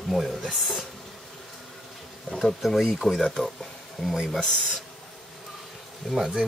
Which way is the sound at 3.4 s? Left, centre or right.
Left.